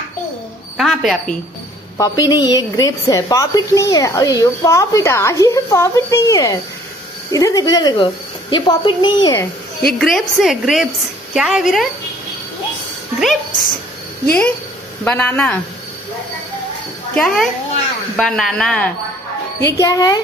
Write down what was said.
कहाँ पे आपी? पॉपी नहीं, ये ग्रेप्स है, पॉपिट नहीं है। अरे ये पॉपिट, ये पॉपिट नहीं है। इधर देखो, इधर देखो, ये पॉपिट नहीं है, ये ग्रेप्स है, ग्रेप्स। क्या है वीरन? ग्रेप्स। ये बनाना। क्या है? बनाना। ये क्या है?